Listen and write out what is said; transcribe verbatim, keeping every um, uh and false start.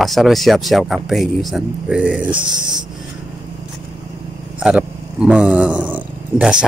Pasar wis siap-siap kabeh iki wisan. Wis arep mendasar.